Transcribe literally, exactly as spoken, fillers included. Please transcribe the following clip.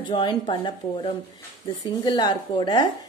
Join பண்ண போகிறோம். இந்த சிங்கிள் ஆர்க்கோட.